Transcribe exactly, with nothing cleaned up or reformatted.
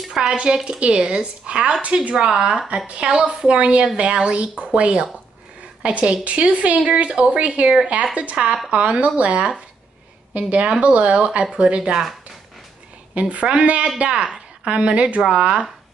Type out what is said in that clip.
Project is how to draw a California Valley quail. I take two fingers over here at the top on the left, and down below I put a dot. And from that dot, I'm gonna draw